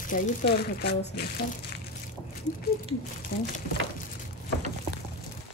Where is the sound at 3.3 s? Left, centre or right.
Left.